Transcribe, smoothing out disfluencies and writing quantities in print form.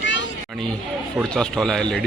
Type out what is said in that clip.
आणि पुढचा स्टॉल आहे लेडीज.